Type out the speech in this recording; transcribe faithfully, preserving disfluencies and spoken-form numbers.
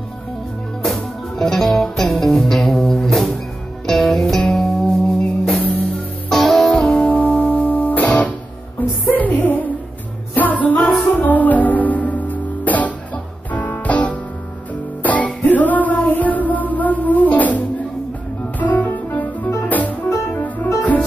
I'm sitting here, thousand miles from nowhere. Belong right here in one, one room. Could